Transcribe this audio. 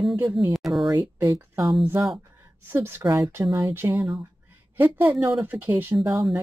And give me a great big thumbs up. Subscribe to my channel. Hit that notification bell.